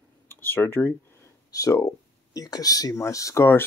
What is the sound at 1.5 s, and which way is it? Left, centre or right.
Speech, left.